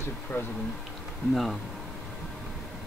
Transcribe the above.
President. No.